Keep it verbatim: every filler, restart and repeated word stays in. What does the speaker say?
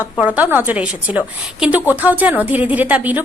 তৎপরতাও নজরে এসেছিল, কিন্তু কোথাও যেন ধীরে ধীরে তা বিলুপ্ত।